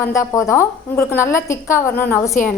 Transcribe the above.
வந்தால் போதும். உங்களுக்கு நல்லா திக்காக வரணும்னு அவசியம்.